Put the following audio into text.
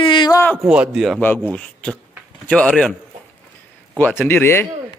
Wah, kuat dia, bagus. Coba Orion. Kuat sendiri, eh.